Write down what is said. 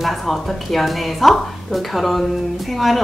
만나서 어떻게 연애해서 또 결혼 생활을.